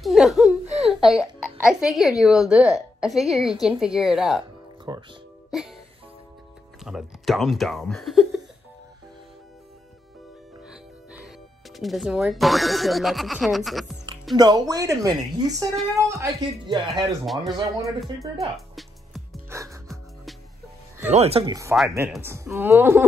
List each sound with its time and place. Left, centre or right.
0.0 s baby laughter: centre
1.6 s a woman's voice: centre
4.9 s speech: centre
5.5 s music: centre
6.8 s a woman's voice: centre
10.7 s speech: centre
14.3 s speech: centre
17.3 s a woman's voice: centre
18.8 s music: centre
19.5 s music: centre
21.1 s speech: right